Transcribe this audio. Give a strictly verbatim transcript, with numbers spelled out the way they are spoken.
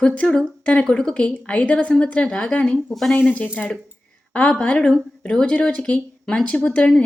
కుత్సుడు తన కొడుకుకి ఐదవ సంవత్సరం రాగానే ఉపనయనం చేశాడు. ఆ బాలుడు రోజురోజుకి మంచి బుద్ధులను.